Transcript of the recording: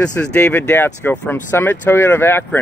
This is David Datsko from Summit Toyota of Akron.